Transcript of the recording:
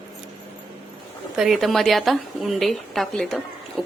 तर इथं मध्ये आता उंडे टाकले तर.